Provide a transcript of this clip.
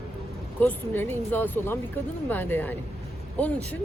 Kostümlerine imzası olan bir kadınım ben de yani. Onun için.